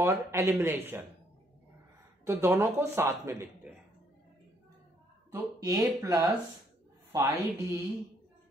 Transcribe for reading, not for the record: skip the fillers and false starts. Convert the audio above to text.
और एलिमिनेशन, तो दोनों को साथ में लिखते हैं। तो a plus phi d।